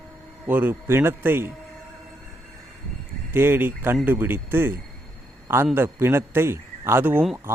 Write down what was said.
ஒரு பிணத்தை தேடி கண்டுபிடித்து அந்த பிணத்தை, அதுவும்